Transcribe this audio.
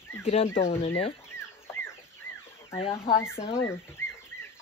Grandona, né? Aí a ração.